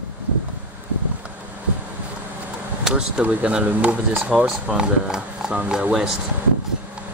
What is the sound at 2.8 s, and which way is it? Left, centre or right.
Speech, centre.